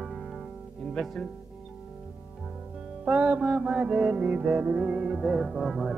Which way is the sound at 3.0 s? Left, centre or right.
Right.